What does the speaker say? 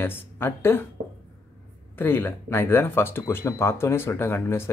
At 3ல். நான் இதுதான் first கொஸ்டினை பார்த்தோன்னே சொல்லிட்டேன், கண்டினியூஸாக.